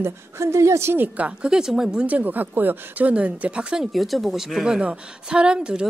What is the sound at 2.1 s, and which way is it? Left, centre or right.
Speech, right.